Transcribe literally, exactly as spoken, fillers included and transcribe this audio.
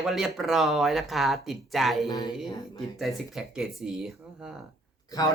ว่าเรียบร้อยนะคะ ติดใจ ติดใจซิกแพคเกรดสี เข้า